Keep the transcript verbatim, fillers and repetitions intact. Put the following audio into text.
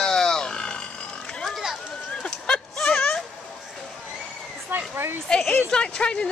It's like Rosie. It is like training.